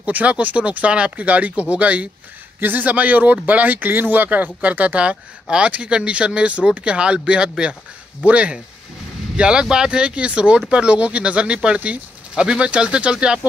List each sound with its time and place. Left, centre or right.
0.0 s speech: right